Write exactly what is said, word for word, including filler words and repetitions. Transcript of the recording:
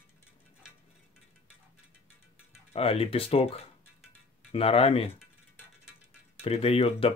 А лепесток на раме придает